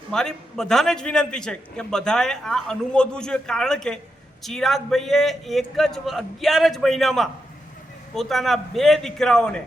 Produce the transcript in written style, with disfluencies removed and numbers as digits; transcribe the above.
મારી બધાને જ વિનંતી છે કે બધાએ આ અનુમોદવું જોઈએ, કારણ કે ચિરાગભાઈએ એક જ 11 જ મહિનામાં પોતાના બે દીકરાઓને.